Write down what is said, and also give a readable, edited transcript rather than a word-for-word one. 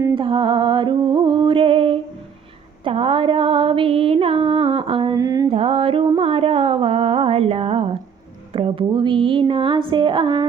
અંધારું રે. તારા વિના અંધારું મારા વાલા, પ્રભુ વિના છે.